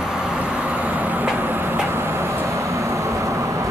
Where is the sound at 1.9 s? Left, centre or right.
Right.